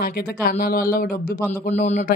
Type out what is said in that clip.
సాంకేతిక కారణాల వల్ల డబ్బు పొందకుండా ఉండటం.